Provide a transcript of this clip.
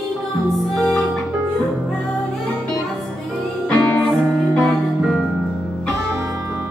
Gon' say you proud in my space, so you better.